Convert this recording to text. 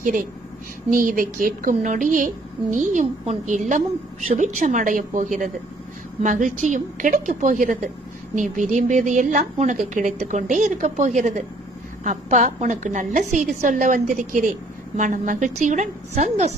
நீ இதை கேட்கும் நொடியே நீயும் உன் இல்லமும் சுபிட்சமடையப் போகிறது. மகிழ்ச்சியும் கிடைக்கப் போகிறது. நீ விரும்பியது எல்லாம் உனக்கு கிடைத்துக் கொண்டே இருக்கப் போகிறது. அப்பா உனக்கு நல்ல செய்தி சொல்ல வந்திருக்கிறேன். மன மகிழ்ச்சியுடன் சந்தோஷம்.